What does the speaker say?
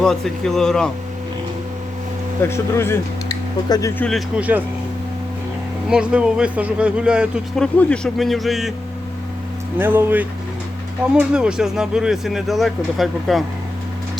20 кілограм. Так що, друзі, поки дівчулечку зараз, можливо, висажу, хай гуляє тут в проході, щоб мені вже її не ловить. А можливо, зараз наберу, якщо недалеко, то хай поки.